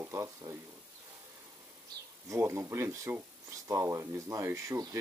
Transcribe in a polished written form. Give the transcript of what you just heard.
Болтаться и вот. Вот, ну блин, все встало. Не знаю еще где.